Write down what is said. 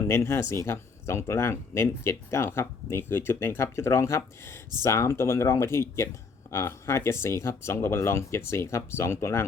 เน้น 54 ครับ 2 ตัวล่างเน้น 79 ครับ นี่คือชุดเน้นครับ ชุดรองครับ 3 ตัวบนรองไปที่ 7 5 7 4 ครับ 2 ตัวบนรอง 74 ครับ 2 ตัวล่าง